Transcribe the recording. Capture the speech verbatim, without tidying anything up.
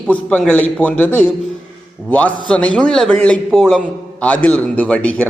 புஷ்பங்களை போன்றது. வாசனையுள்ள வெள்ளைப்போளம் அதிலிருந்து வடிகிறது.